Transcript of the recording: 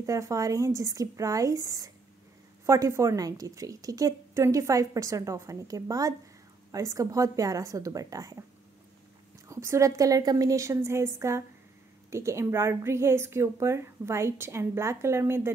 तरफ आ रहे हैं, जिसकी प्राइस 4493, ठीक है, 25% ऑफ होने के बाद। और इसका बहुत प्यारा सा दुपट्टा है, खूबसूरत कलर कम्बिनेशन है इसका, ठीक है। एम्ब्रॉयडरी है इसके ऊपर white and black colour में।